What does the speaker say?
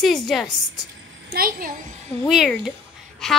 This is just Nightmare. Weird. How